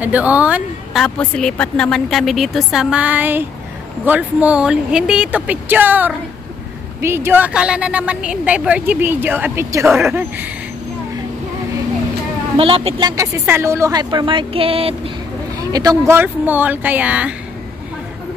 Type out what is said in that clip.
Doon, tapos lipat naman kami dito sa may Golf Mall. Hindi ito picture. Video, akala na naman ni Inday Virgie video, picture. Malapit lang kasi sa Lulu Hypermarket. Itong Golf Mall, kaya.